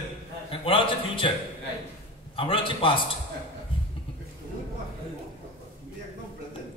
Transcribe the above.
ওরা হচ্ছে ফিউচার, আমরা হচ্ছে পাস্ট।